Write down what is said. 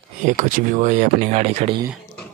ये कुछ भी हुआ, ये अपनी गाड़ी खड़ी है।